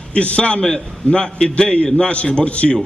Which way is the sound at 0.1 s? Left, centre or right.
Left.